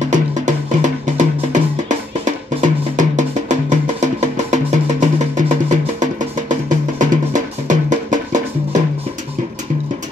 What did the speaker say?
(no speech)